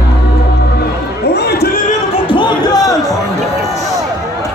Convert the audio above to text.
Alright, är ni redo på Pondus?